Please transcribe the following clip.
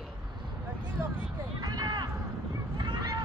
Tranquilo, Quique.